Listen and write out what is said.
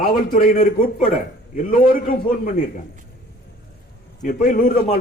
காவல்துறையினருக்கு உட்பட எல்லோருக்கும் போன் பண்ணியிருக்காங்க. நீ போய் லூர்தம்மாள்